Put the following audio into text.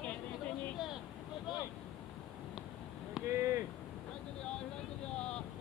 冷静に。開いてるよ、開いてるよ。